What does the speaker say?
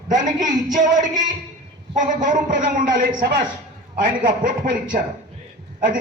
దానికి ఇచ్చేవాడికి ఒక గౌరవప్రదంగా ఉండాలి. శభాష్, ఆయనకి ఆ పోర్ట్ఫోలియో ఇచ్చారు. అది.